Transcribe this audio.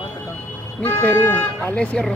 Miss Perú, Alessia.